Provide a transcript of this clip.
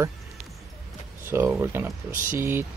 So we're gonna proceed.